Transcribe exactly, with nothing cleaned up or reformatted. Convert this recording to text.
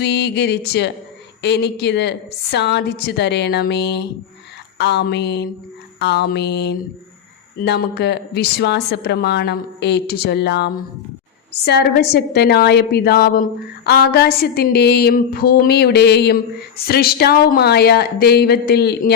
സ്വീകരിച്ച് എനിക്കിത് സാധിച്ചു തരണമേ. ആമേൻ, ആമേൻ. നമുക്ക് വിശ്വാസ പ്രമാണം ഏറ്റുചൊല്ലാം. സർവശക്തനായ പിതാവും ആകാശത്തിന്റെയും ഭൂമിയുടെയും സൃഷ്ടാവുമായ ദൈവത്തിൽ.